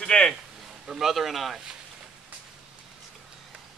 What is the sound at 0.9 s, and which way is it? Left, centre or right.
Speech, centre.